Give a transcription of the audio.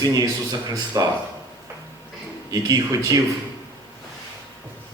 Ісуса Христа, який хотів.